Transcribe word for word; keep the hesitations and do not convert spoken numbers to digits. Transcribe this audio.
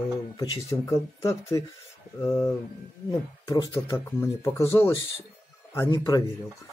Почистил контакты, ну, просто так мне показалось, а не проверил.